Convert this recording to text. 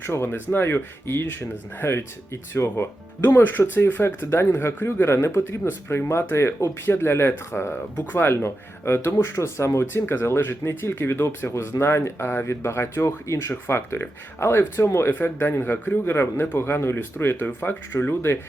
Нічого не знаю, і інші не знають і цього. Думаю, що цей ефект Даннінга-Крюгера не потрібно сприймати au pied de la lettre, буквально, тому що самооцінка залежить не тільки від обсягу знань, а від багатьох інших факторів. Але в цьому ефект Даннінга-Крюгера непогано ілюструє той факт, що люди